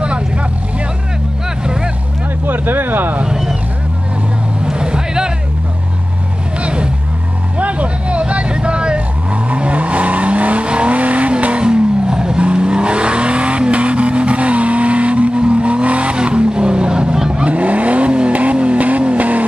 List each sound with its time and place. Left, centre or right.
2.4 s a sound: right
3.3 s vehicle: centre
4.6 s vehicle: right
6.6 s vehicle: right
7.5 s vehicle: right
11.6 s vehicle: right
16.2 s vehicle: right
17.5 s vehicle: right
18.3 s vehicle: right